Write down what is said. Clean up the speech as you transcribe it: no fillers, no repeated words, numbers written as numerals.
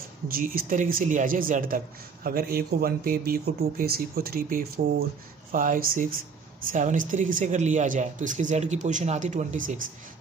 G इस तरीके से लिया जाए जेड तक। अगर ए को 1 पे, बी को 2 पे, सी को 3 पे, 4 5 6 7 इस तरीके से अगर लिया जाए तो इसकी जेड की पोजीशन आती है 26।